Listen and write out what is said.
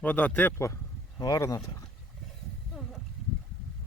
Вода тепла, гарна так. Ага.